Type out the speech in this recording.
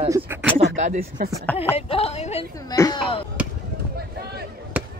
That's how bad this is. I don't even smell.